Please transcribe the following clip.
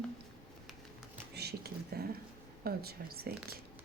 Bu şekilde ölçersek.